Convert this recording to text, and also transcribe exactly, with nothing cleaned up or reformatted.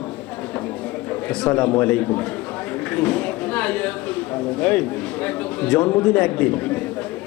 আসসালামু আলাইকুম। জন্মদিন একদিন।